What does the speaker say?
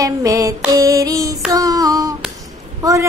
मैं तेरी सौं।